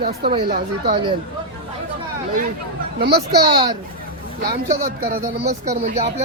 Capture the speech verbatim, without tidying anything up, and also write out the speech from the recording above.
जास्त बैल आज इथं आले. लई. नमस्कार, लांबच्या जात करायचा नमस्कार म्हणजे आपल्या.